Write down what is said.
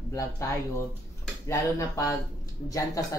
Vlog tayo. Lalo na pag dyan ka sa